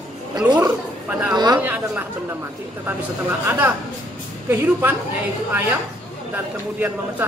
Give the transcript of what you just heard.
Telur pada awalnya adalah benda mati, tetapi setelah ada kehidupan, yaitu ayam, dan kemudian memecah.